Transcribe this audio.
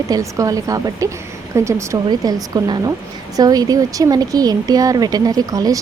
తెలుసుకోవాలి కాబట్టి కొంచెం స్టోరీ తెలుసుకున్నాను. సో ఇది వచ్చి మనకి ఎన్టీఆర్ వెటర్నరీ కాలేజ్.